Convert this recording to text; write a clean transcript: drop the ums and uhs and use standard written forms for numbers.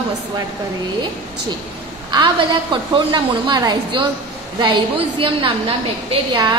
વસવાટ કરે છે. આ બધા કઠોળના મૂળમાં રાઇઝોબિયમ નામના બેક્ટેરિયા.